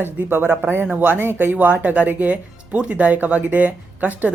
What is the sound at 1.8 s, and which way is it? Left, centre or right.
Speech, right.